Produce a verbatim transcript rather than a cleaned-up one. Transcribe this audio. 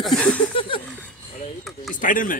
Spiderman.